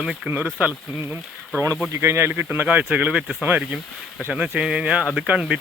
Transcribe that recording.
നിൽക്കുന്ന ഒരു സ്ഥലത്ത് നിന്നും ഡ്രോൺ പൊക്കിക്കഴിഞ്ഞാൽ അതിൽ കിട്ടുന്ന കാഴ്ചകൾ വ്യത്യസ്തമായിരിക്കും. പക്ഷേ എന്ന് വെച്ച് കഴിഞ്ഞാൽ അത് കണ്ടിട്ട്.